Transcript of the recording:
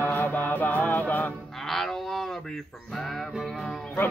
Ba, ba, ba. I don't wanna be from Babylon. From